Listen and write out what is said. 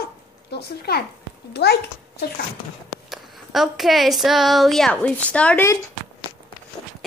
Don't subscribe. Like, subscribe. Okay, so yeah, we've started.